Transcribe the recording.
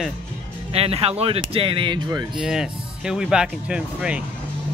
And hello to Dan Andrews. Yes, he'll be back in term 3.